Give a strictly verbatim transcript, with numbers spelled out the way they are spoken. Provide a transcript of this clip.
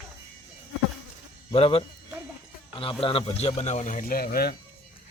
બરાબર. અને આપણે આના ભજીયા બનાવવાના, એટલે હવે.